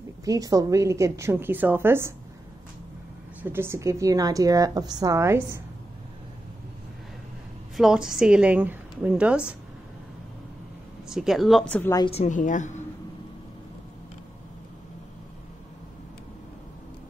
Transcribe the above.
Beautiful, really good chunky sofas. So just to give you an idea of size. Floor to ceiling windows. So you get lots of light in here.